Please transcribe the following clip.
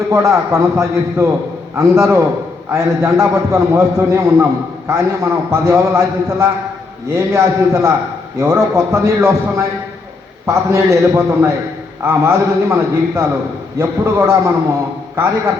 కూడా కొనసాగిస్తూ అందరూ ఆయన జెండా పట్టుకొని మోస్తూనే ఉన్నాం. కానీ మనం పదవులు ఆశించలా, ఏమి ఆశించలా. ఎవరో కొత్త నీళ్ళు వస్తున్నాయి, పాత నీళ్ళు వెళ్ళిపోతున్నాయి. ఆ మాదిరి ఉంది మన జీవితాలు. ఎప్పుడు కూడా మనము కార్యకర్త.